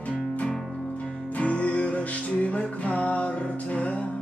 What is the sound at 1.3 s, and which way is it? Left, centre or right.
Music, left.